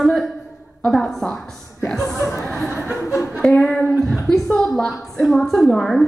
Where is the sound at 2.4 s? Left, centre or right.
Centre.